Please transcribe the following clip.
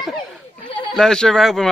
Pleasure helping.